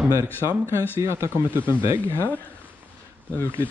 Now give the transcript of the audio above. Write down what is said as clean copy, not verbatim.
Uppmärksam kan jag se att det har kommit upp en vägg här. Det har gjort lite.